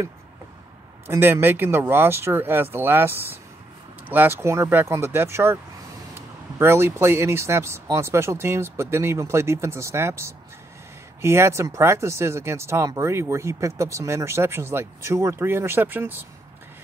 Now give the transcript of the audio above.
And then making the roster as the last cornerback on the depth chart. Barely played any snaps on special teams, but didn't even play defensive snaps. He had some practices against Tom Brady where he picked up some interceptions, like 2 or 3 interceptions.